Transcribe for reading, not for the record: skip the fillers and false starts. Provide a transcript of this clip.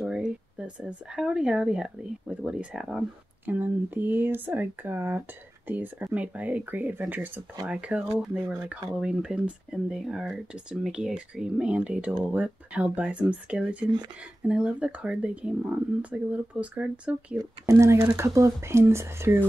Story. This is Howdy, Howdy, Howdy with Woody's hat on. And then these I got, these are made by a Great Adventure Supply Co. And they were like Halloween pins, and they are just a Mickey ice cream and a Dole Whip held by some skeletons. And I love the card they came on. It's like a little postcard. So cute. And then I got a couple of pins through